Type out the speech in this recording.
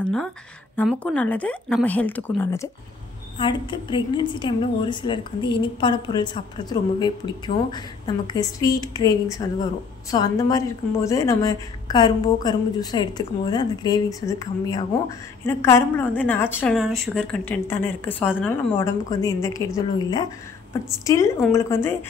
நமக்கும் நல்லது, நம்ம ஹெல்த்துக்கும் நல்லது. அடுத்து ப்ரெக்னென்சி டைமில் ஒரு சிலருக்கு வந்து இனிப்பான பொருள் சாப்பிட்றது ரொம்பவே பிடிக்கும். நமக்கு ஸ்வீட் கிரேவிங்ஸ் வந்து வரும். ஸோ அந்த மாதிரி இருக்கும்போது நம்ம கரும்போ கரும்பு ஜூஸாக எடுத்துக்கும் போது அந்த கிரேவிங்ஸ் வந்து கம்மியாகும். ஏன்னா கரும்பில் வந்து நேச்சுரலான சுகர் கண்டென்ட் தானே இருக்குது. ஸோ அதனால் நம்ம உடம்புக்கு வந்து எந்த கெடுதலும் இல்லை. பட் ஸ்டில் உங்களுக்கு வந்து